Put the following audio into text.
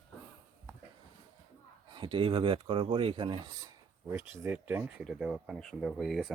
এটা এইভাবে অ্যাড করার পরে এখানে ওয়েস্ট যে ট্যাঙ্ক সেটা দেওয়া কানেকশন দেওয়া হয়ে গেছে।